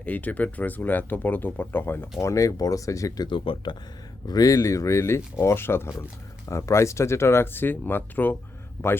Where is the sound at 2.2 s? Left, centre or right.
Left.